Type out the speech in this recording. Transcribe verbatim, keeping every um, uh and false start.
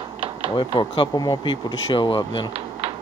I'll wait for a couple more people to show up, then.